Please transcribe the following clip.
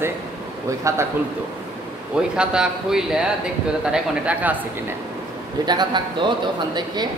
ওই খাতা খুলতো, ওই খাতা খুইলে দেখতো যে তার অ্যাকাউন্টে টাকা আছে কিনা। যদি টাকা থাকতো তো ওখান থেকে।